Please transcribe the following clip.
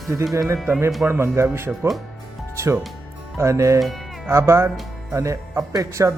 જેથી કરીને તમે પણ મંગાવી શકો છો. અને આભાર અને અપેક્ષા.